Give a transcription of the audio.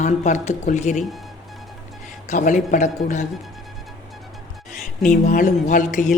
நான் பார்த்து கொள்கிறேன். கவலைப்படக்கூடாது. நீ வாழும் வாழ்க்கையில்.